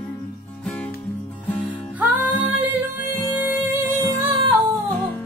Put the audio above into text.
Hallelujah.